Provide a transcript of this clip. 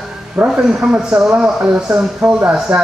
Prophet Muhammad sallallahu alaihi wasallam told us that.